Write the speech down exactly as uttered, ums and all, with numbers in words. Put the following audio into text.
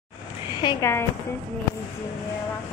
Hey guys, it's me, Junior.